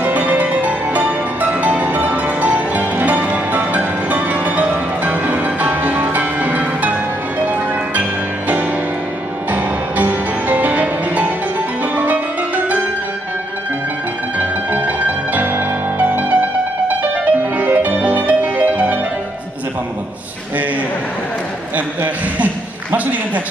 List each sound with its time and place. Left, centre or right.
0.0 s music: right
14.7 s music: right
21.7 s a sound: right